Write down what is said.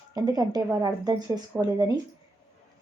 ఎందుకంటే వారు అర్థం చేసుకోలేదని.